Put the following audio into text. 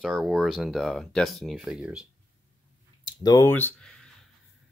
Star Wars and Destiny figures. Those.